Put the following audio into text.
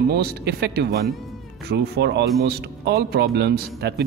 Most effective one, true for almost all problems that we